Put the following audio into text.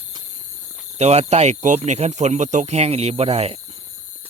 แต่ว่าไต่กบนี่คันฝนบ่ตกแฮงอีหลีบ่ได้